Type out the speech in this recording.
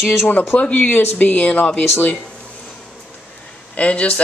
You just want to plug your USB in, obviously, and just